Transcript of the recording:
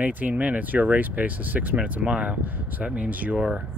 18 minutes, your race pace is 6 minutes a mile. So that means your